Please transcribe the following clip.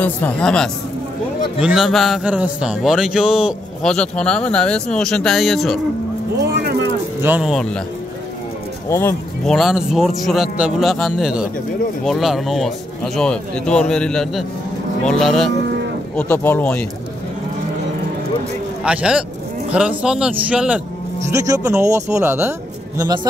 Qirg'iziston hammasi. Bundan bari Qirg'iziston. Boringki, u hojatxonami, navesmi, o'shani tagiga cho'r. Jonivorlar. Oma bolani zo'r tushiradida bular qandaydir. Bolalar novvos ajoyib. E'tibor beringlarda, bolalari o'ta polvon. Aka, Qirg'izistondan tushganlar juda ko'pi novvos bo'ladi. Nima?